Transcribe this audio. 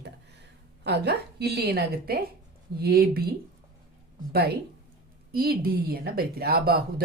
ಆಗ ಇಲ್ಲಿ ಏನಾಗುತ್ತೆ? AB by ಈ ಡಿ ಅನ್ನು ಬರಿತೀರಿ. ಆ ಬಾಹು.